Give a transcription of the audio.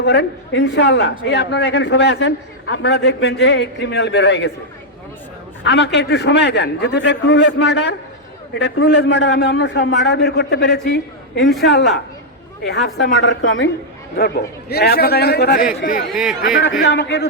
করেন, ইনশাআল্লাহ। এই আপনারা এখানে সবাই আছেন, আপনারা দেখবেন যে এই ক্রিমিনাল বের হয়ে গেছে। আমাকে একটু সময় দেন, যেহেতু এটা ক্লুলেস মার্ডার, এটা ক্লুলেস মার্ডার, আমি অন্য সব মার্ডার বের করতে পেরেছি, ইনশাআল্লাহ এই হাফসা মার্ডারকে আমি ধরবো। তাই আপনাদের আমি কথা দিচ্ছি, আপনারা শুধু আমাকে একটু।